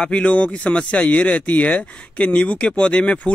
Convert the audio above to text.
काफ़ी लोगों की समस्या ये रहती है कि नींबू के पौधे में फूल।